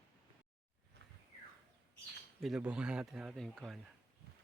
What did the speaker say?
Binubunga natin ating kuwan.